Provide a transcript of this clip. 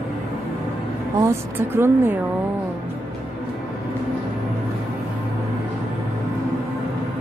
아, 진짜 그렇네요.